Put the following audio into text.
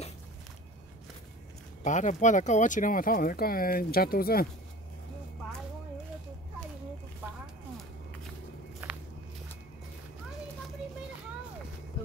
Pav rau puab tas koj ua tsi no mas thaum koj ntsa tu xwb.